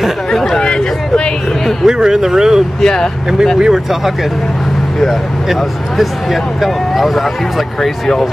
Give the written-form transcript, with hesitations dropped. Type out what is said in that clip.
Yeah, just wait. We were in the room. Yeah. And we were talking. Yeah. And this, yeah, tell him. I was out. He was like crazy all.